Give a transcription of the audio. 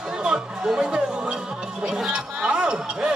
หมด กูไม่สู้กับมึง เอาเฮ้